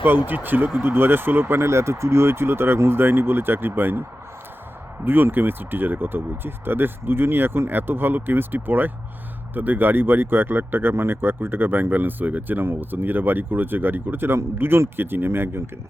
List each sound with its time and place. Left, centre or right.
0.3 s speech: right
5.0 s speech: right